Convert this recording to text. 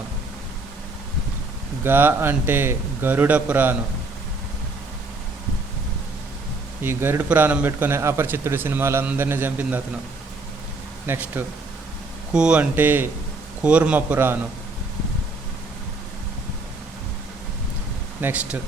గా అంటే గరుడ పురాణం. ఈ గరుడ పురాణం పెట్టుకుని అపరిచితుడు సినిమాలందరినీ చంపింది అతను. నెక్స్ట్ కు అంటే కూర్మ పురాణం. నెక్స్ట్.